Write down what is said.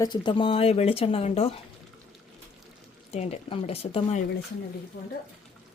ശുദ്ധമായ വെളിച്ചെണ്ണ കണ്ടോ? ഇതേണ്ട നമ്മുടെ ശുദ്ധമായ വെളിച്ചെണ്ണ ഇവിടെ ഇരിപ്പുണ്ട്.